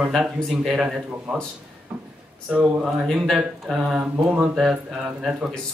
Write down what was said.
Not using data network much. So in that moment that the network is